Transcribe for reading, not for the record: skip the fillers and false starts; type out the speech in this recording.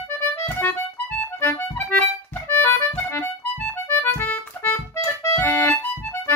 (no speech)